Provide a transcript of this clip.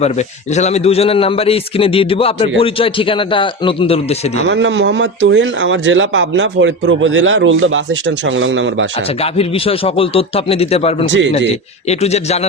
পারবে। ইনশাল্লাহ আমি দুজনের নাম্বারই স্ক্রিনে দিয়ে দিব। আপনার পরিচয় ঠিকানাটা নতুনদের উদ্দেশ্যে দিয়ে। আমার নাম মোহাম্মদ তুহিন, আমার জেলা পাবনা, ফরিদপুর উপজেলা, রুলদা বাস স্ট্যান্ড সংলগ্ন আমার বাসা। আচ্ছা, গাভীর বিষয়ে সকল তথ্য আপনি দিতে পারবেন? জি। A to Z জানার।